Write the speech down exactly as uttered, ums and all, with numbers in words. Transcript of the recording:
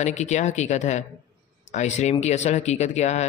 की क्या हकीकत है? आइसक्रीम की असल हकीकत क्या है?